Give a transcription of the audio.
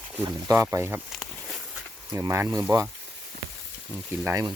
ลุ้นกันต่อไปครับ มื้อหมานมื้อบ่ มื้อกินหลายมื้อ